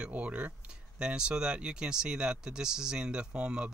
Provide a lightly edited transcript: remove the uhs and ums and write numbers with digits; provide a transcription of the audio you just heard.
Order, then so that you can see that this is in the form of